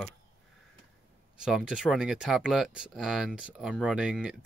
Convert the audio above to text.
So I'm just running a tablet and I'm running